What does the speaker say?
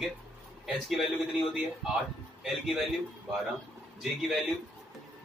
है, एच की वैल्यू कितनी होती है 8, एल की वैल्यू 12, जे की वैल्यू।